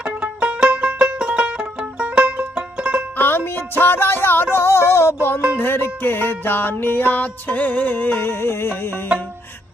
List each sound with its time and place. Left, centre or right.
0.0 s music: centre
3.2 s music: left